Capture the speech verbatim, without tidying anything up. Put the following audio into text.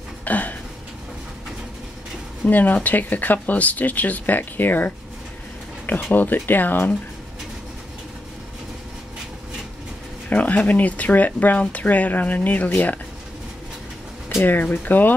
And then I'll take a couple of stitches back here to hold it down. I don't have any thread, brown thread on a needle yet. There we go.